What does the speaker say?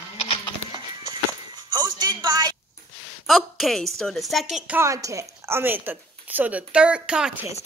Hosted by. Okay, so the second contest, the third contest.